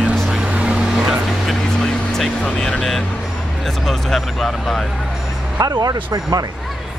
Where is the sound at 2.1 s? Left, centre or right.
Centre.